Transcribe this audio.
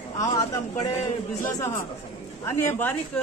हांव आतां मुकडे बिजनस आहा आनी हे बारीक.